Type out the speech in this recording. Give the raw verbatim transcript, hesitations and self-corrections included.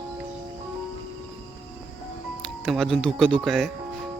एकदम अजून धुकं धुकं आहे.